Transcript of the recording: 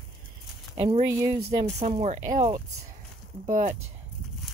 and reuse them somewhere else, but